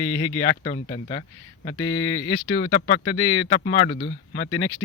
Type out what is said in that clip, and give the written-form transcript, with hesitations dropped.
ಹೇಗೆ ಆಗ್ತಾ ಉಂಟಂತ, ಮತ್ತು ಎಷ್ಟು ತಪ್ಪಾಗ್ತದೆ ತಪ್ಪು ಮಾಡೋದು, ಮತ್ತು ನೆಕ್ಸ್ಟ್.